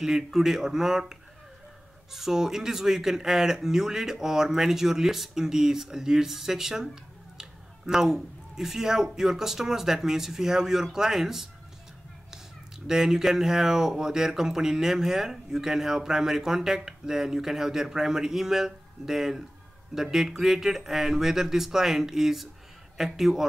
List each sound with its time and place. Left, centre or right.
0.0 s speech: centre
2.1 s speech: centre
12.8 s speech: centre